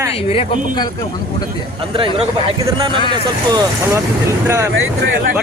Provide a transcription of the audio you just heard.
Urea ಗೊಬ್ಬರ ಹೊಂದ್ಕೊಡತ್ತೆ. ಅಂದ್ರೆ urea ಗೊಬ್ಬರ ಹಾಕಿದ್ರ ನಮಗೆ ಸ್ವಲ್ಪ ಫಲವತ್ತತೆ. ರೈತರು ಎಲ್ಲ.